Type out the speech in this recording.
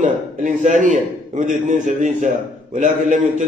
الإنسانية لمدة 72 ساعة، ولكن لم يلتزم.